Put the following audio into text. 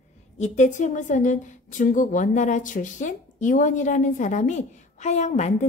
이때 최무선은 중국 원나라 출신 이원이라는 사람이 화약 만드는